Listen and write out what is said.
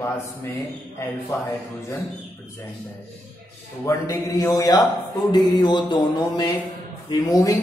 पास में alpha hydrogen present है। तो 1 डिग्री हो या 2 डिग्री हो, दोनों में रिमूविंग।